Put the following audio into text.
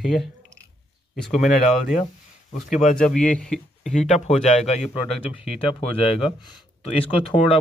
ठीक है, इसको मैंने डाल दिया। उसके बाद जब ये हीटअप हो जाएगा, ये प्रोडक्ट जब हीटअप हो जाएगा तो इसको थोड़ा।